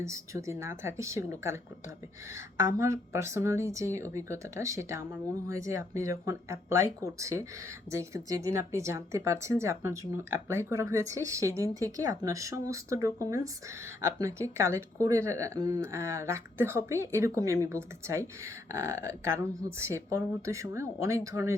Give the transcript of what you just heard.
যদি না থাকে সেগুলো কালেক্ট করতে হবে। আমার পার্সোনালি যে অভিজ্ঞতাটা, সেটা আমার মনে হয় যে আপনি যখন অ্যাপ্লাই করছে, যেদিন আপনি জানতে পারছেন যে আপনার জন্য অ্যাপ্লাই করা হয়েছে, সেদিন থেকে আপনার সমস্ত ডকুমেন্টস আপনাকে কালেক্ট করে রাখতে হবে, এরকমই আমি বলতে চাই। কারণ হচ্ছে পরবর্তী সময়ে অনেক ধরনের